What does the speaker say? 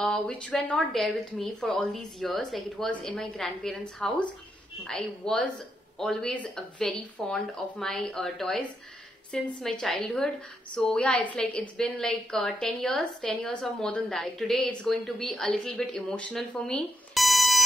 which were not there with me for all these years. Like, it was in my grandparents' house. I was always very fond of my toys since my childhood. So yeah, it's been like 10 years or more than that. Today it's going to be a little bit emotional for me.